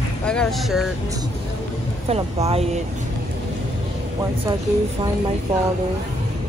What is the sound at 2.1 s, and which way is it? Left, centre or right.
Speech, centre.